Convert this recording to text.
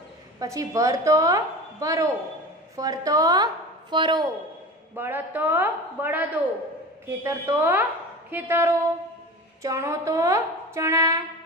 પછી વર તો વરો, ફર તો ફરો, બળદ તો બળદો, ખેતર તો ખેતરો, ચણો તો ચણા.